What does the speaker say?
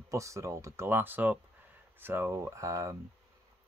Busted all the glass up. So.